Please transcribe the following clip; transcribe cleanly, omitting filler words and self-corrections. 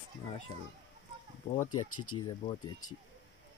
माशाअल्लाह बहुत ही अच्छी चीज़ है, बहुत ही अच्छी।